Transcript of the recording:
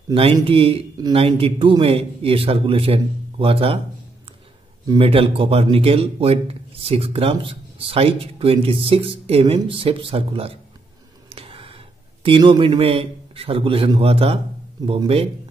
1992 में ये सर्कुलेशन हुआ था। Metal copper nickel, weight 6 grams, size 26 mm, shape circular. तीनों मिनट में सर्कुलेशन हुआ था बॉम्बे।